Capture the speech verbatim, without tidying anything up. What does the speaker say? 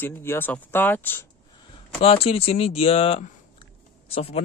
Sini dia soft touch. Laci di sini dia soft open.